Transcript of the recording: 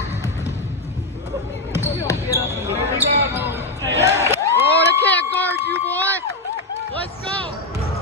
Oh, they can't guard you, boy. Let's go.